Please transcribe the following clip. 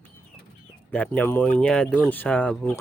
Datnan mu inya dun sa bukid.